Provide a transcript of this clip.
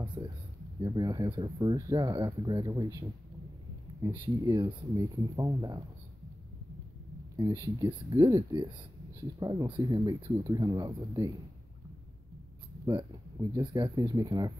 Process. Gabrielle has her first job after graduation, and she is making phone dials. And if she gets good at this, she's probably gonna sit here and make $200 or $300 a day. But we just got finished making our